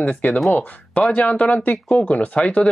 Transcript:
ですけれども、バージンアトランティック航空のサイトで